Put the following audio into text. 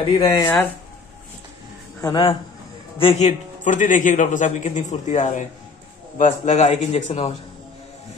कर ही रहे हैं यार, है ना। देखिए फुर्ती, देखिए डॉक्टर साहब की कितनी फुर्ती आ रहे हैं। बस लगा एक इंजेक्शन और।